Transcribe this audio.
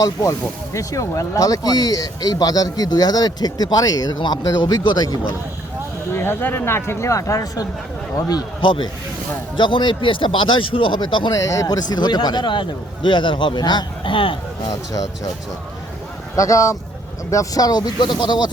অল্প অল্প। বেশি হবো আল্লাহ। তাহলে কি এই বাজার কি 2000-এ ঠেকতে পারে, এরকম আপনার অভিজ্ঞতা কি বলে? 2000-এ না ঠেকলেও 1800 হবেই। হবে। হ্যাঁ। যখন এই পেঁয়াজটা বাধাই শুরু হবে তখন এই পরিস্থিতি হতে পারে। 2000 হয়ে যাবো। 2000 হবে না? হ্যাঁ। আচ্ছা আচ্ছা আচ্ছা। কাকা, ব্যবসার অভিজ্ঞতা কত বছর?